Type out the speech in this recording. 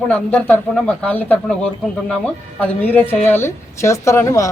అందరి తరపున, మా కాలనీ తరపున కోరుకుంటున్నాము. అది మీరే చేయాలి, చేస్తారని మా.